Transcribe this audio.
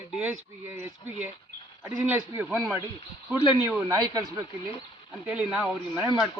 DSPಗೆ, SPಗೆ, additional SPಗೆ phone ಮಾಡಿ ಕೂಡಲೇ ನೀವು ನಾಯಿ ಕಳಿಸ್ಬೇಕು ಇಲ್ಲಿ ಅಂತೇಳಿ ನಾವು ಅವ್ರಿಗೆ ಮನವಿ ಮಾಡ್ಕೊಂಡು.